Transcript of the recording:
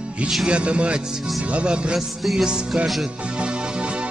И чья-то мать слова простые скажет.